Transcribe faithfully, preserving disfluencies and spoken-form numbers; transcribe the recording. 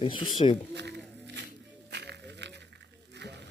Tem sossego.